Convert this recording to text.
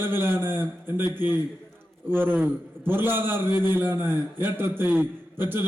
அளவிலான இன்றைக்கு ஒரு பொருளாதார ரீதியிலான ஏற்றத்தை பெற்று.